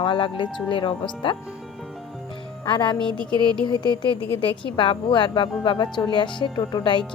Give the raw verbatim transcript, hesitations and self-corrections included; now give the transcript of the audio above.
লাগলে চুলের অবস্থা। আর আমি এদিকে রেডি হইতে হইতে এদিকে দেখি বাবু আর বাবুর বাবা চলে আসে টোটো ডাইকে।